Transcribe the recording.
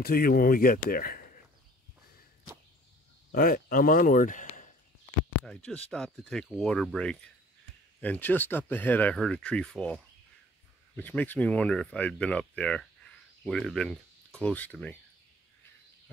To you when we get there. All right, I'm onward. I just stopped to take a water break, and just up ahead I heard a tree fall, which makes me wonder if I had been up there, would it have been close to me.